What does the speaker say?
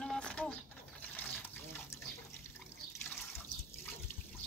نماز خو.